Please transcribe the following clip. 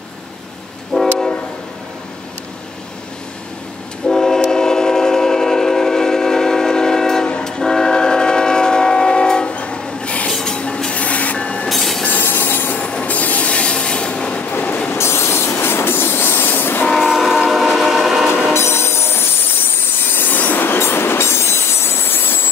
(no speech)